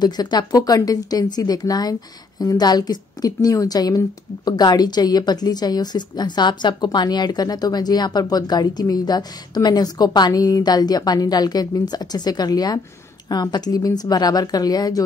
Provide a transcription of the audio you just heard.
देख सकते हैं। आपको कंसिस्टेंसी देखना है, दाल कितनी होनी चाहिए, मीन गाढ़ी चाहिए पतली चाहिए, उस हिसाब से आपको पानी ऐड करना है। तो मुझे यहाँ पर बहुत गाढ़ी थी मेरी दाल, तो मैंने उसको पानी डाल दिया। पानी डाल के मीन्स अच्छे से कर लिया है, पतली मीन्स बराबर कर लिया है। जो।